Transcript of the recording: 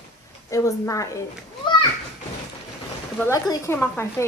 It was not it. But luckily it came off my face.